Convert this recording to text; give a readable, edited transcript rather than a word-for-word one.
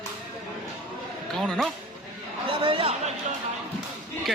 ကောင်းတယ်နော်။ ရပဲရ။ ကဲ။